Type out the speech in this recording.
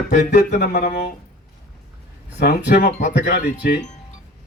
పెద్ద ఎత్తున మనము సంక్షేమ పథకాలు ఇచ్చి.